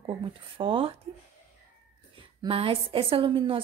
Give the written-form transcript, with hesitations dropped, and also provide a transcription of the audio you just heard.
Cor muito forte, mas essa luminosidade.